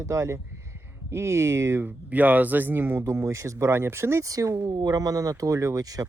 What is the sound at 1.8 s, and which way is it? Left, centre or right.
Speech, right.